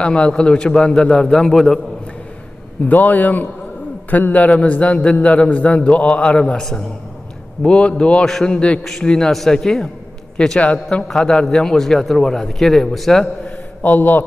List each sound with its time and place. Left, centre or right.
0.0 s a man's voice: left
2.9 s a man's voice: left; by 6.6 s centre
7.6 s a man's voice: left
10.6 s a man's voice: left
11.1 s a man's voice: centre
13.8 s a man's voice: left